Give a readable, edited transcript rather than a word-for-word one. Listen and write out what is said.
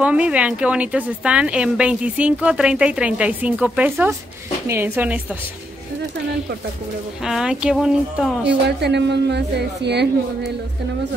Foamy, vean qué bonitos están en 25, 30 y 35 pesos. Miren, son estos. Estos son el portacubrebocas. Ay, qué bonitos. Igual tenemos más de 100 modelos. Tenemos.